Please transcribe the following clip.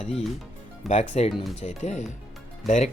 అది back side నుంచి అయితే డైరెక్ట్.